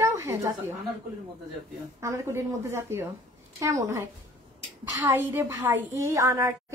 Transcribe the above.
হ্যাঁ, জাতীয়। আনারকলির মধ্যে জাতীয়। আনারকলির মধ্যে জাতীয়, হ্যাঁ মনে হয়। ভাই রে ভাই, এই আনার।